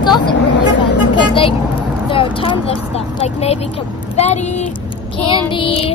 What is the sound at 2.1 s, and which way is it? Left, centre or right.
Speech, centre.